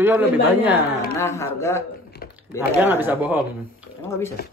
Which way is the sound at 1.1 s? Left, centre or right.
Centre.